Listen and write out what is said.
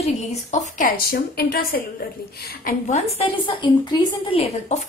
Release of calcium intracellularly, and once there is an increase in the level of